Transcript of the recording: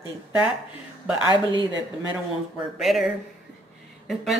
Think that, but I believe that the metal ones work better, especially.